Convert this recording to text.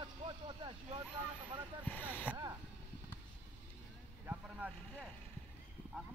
Qoch, ota, shu yozda anaqa вратарь chiqadi, ha. Gapirmading-da.